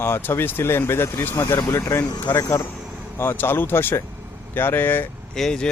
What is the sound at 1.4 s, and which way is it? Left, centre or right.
Speech, left.